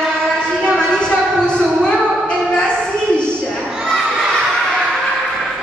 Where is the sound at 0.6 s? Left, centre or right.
Centre.